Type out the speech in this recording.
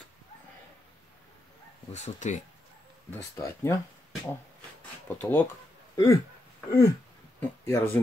Висоти достатньо. О, потолок. Ну, я розумію.